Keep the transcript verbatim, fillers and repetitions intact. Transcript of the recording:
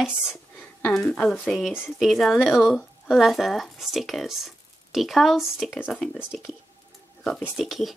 And I love these. These are little leather stickers. Decals? Stickers, I think they're sticky. They've got to be sticky.